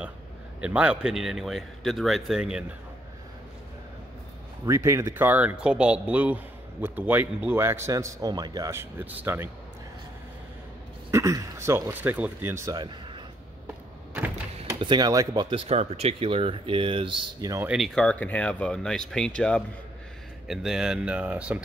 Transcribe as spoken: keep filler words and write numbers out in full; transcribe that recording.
In my opinion anyway, did the right thing and repainted the car in cobalt blue with the white and blue accents. Oh my gosh, it's stunning. So let's take a look at the inside. The thing I like about this car in particular is, you know, any car can have a nice paint job, and then uh, sometimes